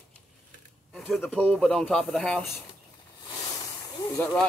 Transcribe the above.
Into the pool, but on top of the house. Is that right?